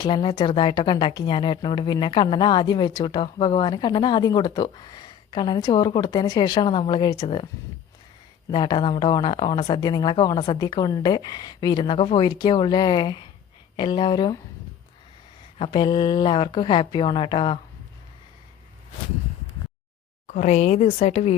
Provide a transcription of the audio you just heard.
തന്നെ ചെറുതായിട്ടൊക്കെ ഉണ്ടാക്കി ഞാനും ഏട്ടനും കൂടി. പിന്നെ കണ്ണനെ ആദ്യം വെച്ചു കേട്ടോ. ഭഗവാന് കണ്ണനെ ആദ്യം കൊടുത്തു. കണ്ണന് ചോറ് കൊടുത്തതിന് ശേഷമാണ് നമ്മൾ കഴിച്ചത്. ഇതാട്ടോ നമ്മുടെ ഓണസദ്യ. നിങ്ങളൊക്കെ ഓണസദ്യയൊക്കെ ഉണ്ട്, വിരുന്നൊക്കെ പോയിരിക്കുകയുള്ളേ എല്ലാവരും. അപ്പോൾ എല്ലാവർക്കും ഹാപ്പി ഓണം കേട്ടോ. കുറേ ദിവസമായിട്ട്.